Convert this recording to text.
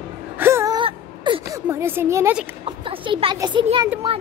Mario seni yenecek. Aptal şey, ben de seni yendim Mario.